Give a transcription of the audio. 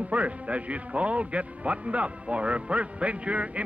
First, as she's called, gets buttoned up for her first venture.